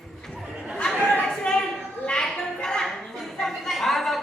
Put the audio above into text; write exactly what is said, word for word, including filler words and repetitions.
Light कमी करा. हा.